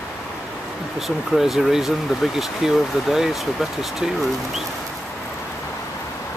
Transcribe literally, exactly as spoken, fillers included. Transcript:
And for some crazy reason, the biggest queue of the day is for Betty's Tea Rooms.